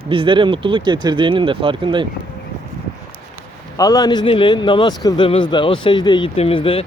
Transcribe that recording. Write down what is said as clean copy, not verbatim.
bizlere mutluluk getirdiğinin de farkındayım. Allah'ın izniyle namaz kıldığımızda, o secdeye gittiğimizde